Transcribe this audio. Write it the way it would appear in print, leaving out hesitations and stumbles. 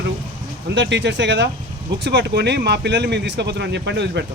అందరు టీచర్సే కదా, బుక్స్ పట్టుకొని మా పిల్లల్ని మేము తీసుకుపోతున్నాం అని చెప్పండి, వదిలిపెడతాం.